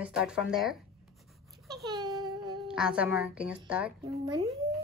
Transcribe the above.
Start from there? Okay. Summer, can you start? One.